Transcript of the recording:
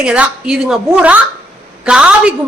தான். இதுங்க பூரா காவி.